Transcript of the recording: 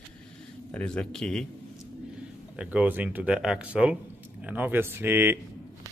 There is a key that goes into the axle, and obviously